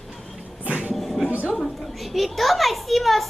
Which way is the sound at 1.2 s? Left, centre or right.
Centre.